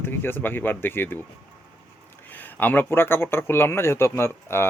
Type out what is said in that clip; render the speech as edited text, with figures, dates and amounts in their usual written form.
কি আছে বাকি পার্ট দেখিয়ে দিব। আমরা পুরো কাপড়টা খুললাম না, যেহেতু আপনার।